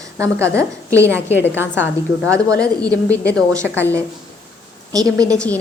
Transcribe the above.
നമുക്കത് ക്ലീനാക്കി എടുക്കാൻ സാധിക്കും കേട്ടോ. അതുപോലെ ഇരുമ്പിന്റെ ദോശക്കല്ല്, ഇരുമ്പിന്റെ.